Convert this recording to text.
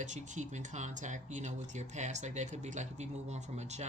you keep in contact, you know, with your past. Like that could be like if you move on from a job.